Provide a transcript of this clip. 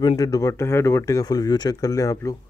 Printed दुपट्टा है, दुपट्टे का full view check कर लें आप लोग।